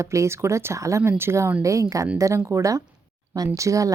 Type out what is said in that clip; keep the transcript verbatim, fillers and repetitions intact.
Place కూడా చాలా మంచిగా ఉండే. ఇంకా అందరం కూడా మంచిగా.